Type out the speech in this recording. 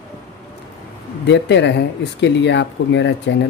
देते रहें। इसके लिए आपको मेरा चैनल।